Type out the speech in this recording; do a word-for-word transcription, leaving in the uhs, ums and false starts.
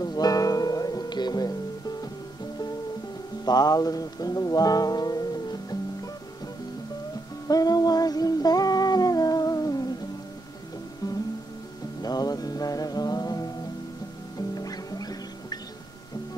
The wall. Okay, mate. Falling from the wall. When I wasn't bad at all. No, I wasn't bad at all.